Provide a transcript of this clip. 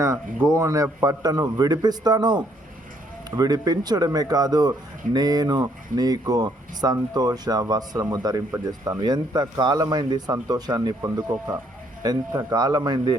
గోనె పట్టను విడిపిస్తాను. విడిపించడమే కాదు, నేను నీకు సంతోష వస్త్రము ధరింపజేస్తాను. ఎంత కాలమైంది సంతోషాన్ని పొందుకోక? ఎంత కాలమైంది?